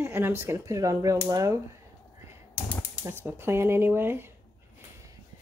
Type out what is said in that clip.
And I'm just going to put it on real low. That's my plan anyway.